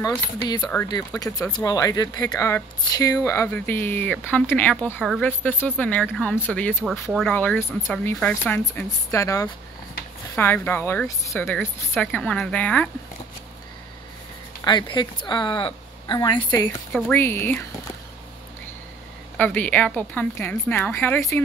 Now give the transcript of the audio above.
Most of these are duplicates as well. I did pick up two of the Pumpkin Apple Harvest. This was the American Home, so these were $4.75 instead of $5. So there's the second one of that. I picked up, I want to say 3 of the apple pumpkins. Now, had I seen